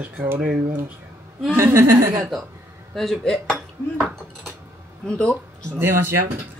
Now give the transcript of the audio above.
から俺言わます。うん、ありがとう。大丈夫。え、本当？電話し合う。